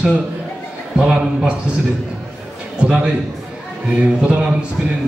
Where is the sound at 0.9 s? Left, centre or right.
Centre.